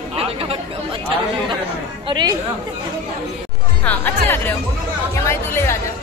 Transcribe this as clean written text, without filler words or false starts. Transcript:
अच्छा अरे हाँ, अच्छे लग रहे हो। ये हमारे दूल्हे राजा।